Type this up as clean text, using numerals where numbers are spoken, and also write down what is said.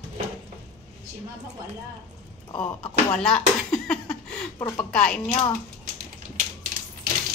Si Mama wala. Oh, ako wala. Puro pagkain niyo.